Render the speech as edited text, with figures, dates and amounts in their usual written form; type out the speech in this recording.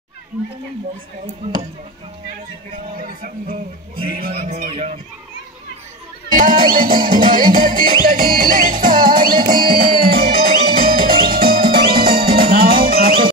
Incoming voice call from number. Now आपको।